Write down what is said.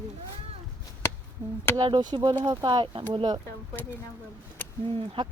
तिला डोशी बोल ह काय बोल. कंपनी ना बोल. हा.